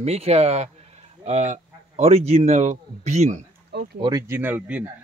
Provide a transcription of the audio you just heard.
Make a original bean. Okay. Original bean.